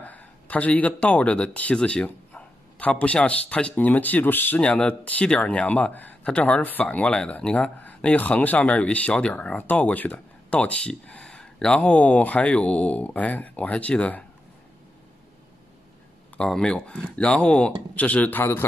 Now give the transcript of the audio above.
它是一个倒着的 T 字形，它不像是它，你们记住10年的 T 点年吧，它正好是反过来的。你看那一横上面有一小点儿啊，倒过去的倒 T。然后还有，哎，我还记得啊，没有。然后这是它的特。